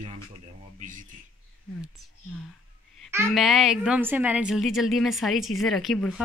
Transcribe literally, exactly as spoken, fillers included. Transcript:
जान को ले, अब बिजी थी। अच्छा, मैं एकदम से मैंने जल्दी जल्दी में सारी चीज़ें रखी, बुरखा।